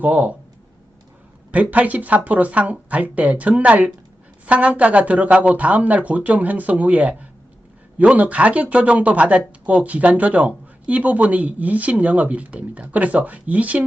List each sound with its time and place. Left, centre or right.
0.0 s speech: right
1.5 s speech: right